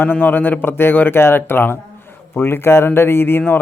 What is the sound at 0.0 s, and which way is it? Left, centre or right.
Speech, left.